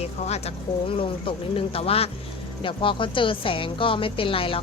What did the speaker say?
เขาอาจจะโค้งลงตกนิดนึงแต่ว่าเดี๋ยวพอเขาเจอแสงก็ไม่เป็นไรแล้ว